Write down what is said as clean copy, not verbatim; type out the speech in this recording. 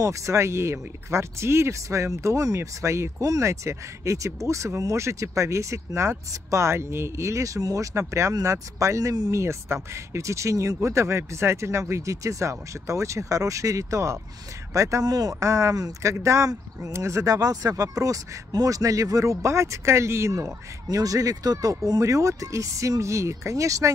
В своей квартире, в своем доме, в своей комнате эти бусы вы можете повесить над спальней или же можно прямо над спальным местом. И в течение года вы обязательно выйдете замуж. Это очень хороший ритуал. Поэтому, когда задавался вопрос, можно ли вырубать калину, неужели кто-то умрет из семьи? Конечно,